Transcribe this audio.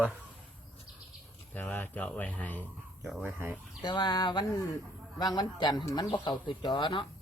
แต่ว่าเจาะไว้ให้ เจาะไว้ให้ แต่ว่าวันวางวันจันทร์หั่นมันบ่เข้าตัวจอเนาะ